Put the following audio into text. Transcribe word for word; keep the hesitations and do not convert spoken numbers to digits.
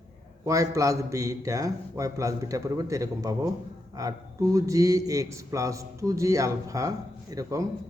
Y plus beta Y plus beta পরিবর্তে এরকম পাবো আর two G X plus two G alpha এরকম।